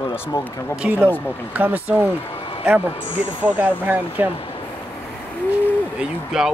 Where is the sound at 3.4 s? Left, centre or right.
Right.